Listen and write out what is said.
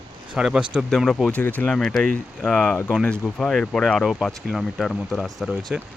5:30 অব্দি আমরা পৌঁছে গেছিলাম। এটাই গণেশ গুফা। এরপরে আরও 5 কিলোমিটার মতো রাস্তা রয়েছে।